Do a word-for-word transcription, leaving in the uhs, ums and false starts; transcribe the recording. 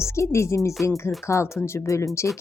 Ki dizimizin kırk altıncı bölüm çekimi.